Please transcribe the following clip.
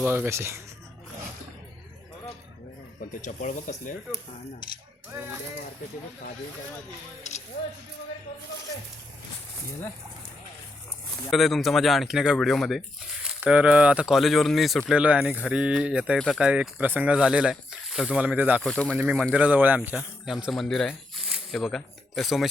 बघा कसे. पण ते चपळ बघ कसले. आहे तुमचं माझ्या आणखीन एका व्हिडिओमध्ये. तर आता कॉलेजवरून मी सुटलेलो आहे आणि घरी येता येता काय एक प्रसंग झालेला आहे, तर तुम्हाला मी ते दाखवतो. म्हणजे मी मंदिराजवळ आहे आमच्या, हे आमचं मंदिर आहे, हे बघा. तर सोमेश.